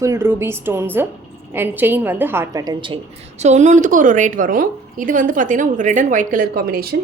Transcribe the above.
Full ruby stones and chain வந்து heart pattern chain. So ஒன்று ஒன்றுத்துக்கும் ஒரு ரேட் வரும். இது வந்து பார்த்தீங்கன்னா உங்களுக்கு red and white colour combination.